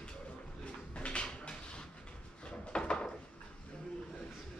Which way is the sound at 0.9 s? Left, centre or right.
Left.